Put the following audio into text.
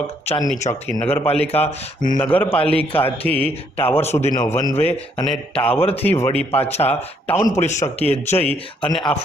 ચાંદની ચોકથી નગરપાલિકા, નગરપાલિકાથી ટાવર સુધીનો one way અને ટાવરથી વળી પાછા ટાઉન પોલીસ ચોકીએ જઈ અને આ.